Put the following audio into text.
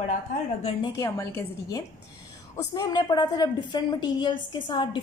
पढ़ा था रगड़ने के अमल के ज़रिए। उसमें हमने पढ़ा था जब डिफरेंट मटेरियल्स के साथ।